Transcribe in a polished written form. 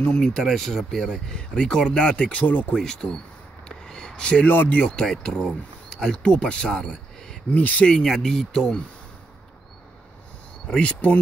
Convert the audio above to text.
Non mi interessa sapere, ricordate solo questo: se l'odio tetro al tuo passar mi segna dito, rispondi.